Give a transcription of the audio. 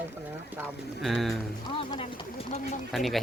อ๋อ วันนั้นเบิ่ง ทางนี้ก็